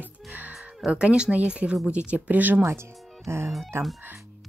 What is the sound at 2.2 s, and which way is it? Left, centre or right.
Speech, right.